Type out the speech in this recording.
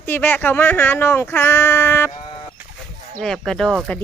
ที่แวะเข้ามาหาน้องครับ แซ่บกะด้อกะ